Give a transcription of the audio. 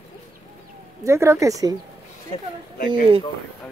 Yo creo que sí. Y...